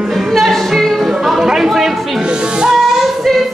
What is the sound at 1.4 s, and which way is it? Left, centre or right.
Music, centre.